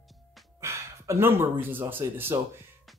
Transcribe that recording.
A number of reasons I'll say this. So